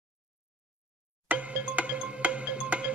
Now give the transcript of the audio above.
(no speech)